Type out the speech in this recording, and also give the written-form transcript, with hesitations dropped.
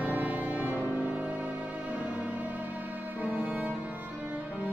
(no speech)